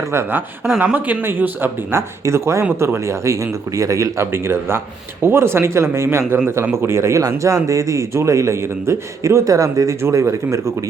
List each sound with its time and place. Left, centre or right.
0.1 s speech: right
4.3 s speech: right